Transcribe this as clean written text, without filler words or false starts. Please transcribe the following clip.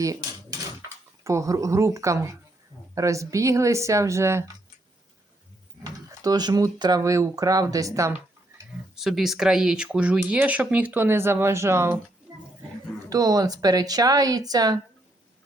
По групкам розбіглися вже. Хто жмут трави украв, десь там собі з краєчку жує, щоб ніхто не заважав. Хто он сперечається.